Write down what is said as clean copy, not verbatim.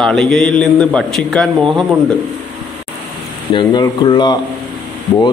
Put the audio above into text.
തളികയിൽ നിന്ന് ഭക്ഷിക്കാൻ മോഹമുണ്ട്. ഞങ്ങൾക്കുള്ള.